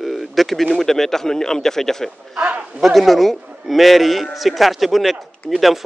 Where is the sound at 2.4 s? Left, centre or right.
Right.